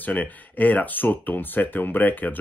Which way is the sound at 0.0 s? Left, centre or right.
Left.